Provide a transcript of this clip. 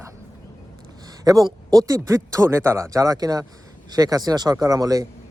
এবং অতি বৃদ্ধ নেতারা যারা কিনা শেখ হাসিনা সরকার আমলে